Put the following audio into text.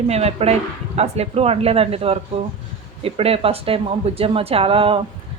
మేము ఎప్పుడైతే అసలు ఎప్పుడు వండలేదండి ఇదివరకు, ఇప్పుడే ఫస్ట్ టైం. బుజ్జమ్మ చాలా.